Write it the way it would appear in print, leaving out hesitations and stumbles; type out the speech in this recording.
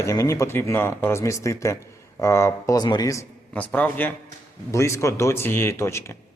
Мені потрібно розмістити плазморіз насправді близько до цієї точки.